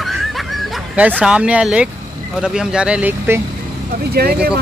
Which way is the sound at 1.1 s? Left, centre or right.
Centre.